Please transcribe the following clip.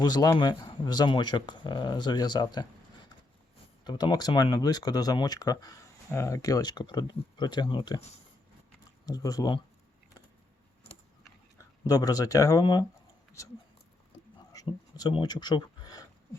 Вузлами в замочок зав'язати. Тобто максимально близько до замочка кілечко протягнути з вузлом. Добре затягуємо замочок, щоб